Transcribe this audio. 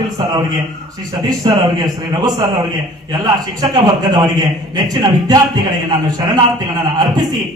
Sir ಅವರಿಗೆ, Shri Satish sir ಅವರಿಗೆ, Shri Raghu sir ಅವರಿಗೆ, ಎಲ್ಲ ಶಿಕ್ಷಕ ವರ್ಗದವರಿಗೆ, ನೆಚ್ಚಿನ ವಿದ್ಯಾರ್ಥಿಗಳಿಗೆ ನಾನು ಶರಣಾರ್ಥಿಗಳನ್ನು ಅರ್ಪಿಸಿ.